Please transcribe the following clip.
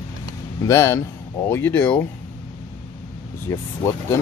And then all you do is you flip the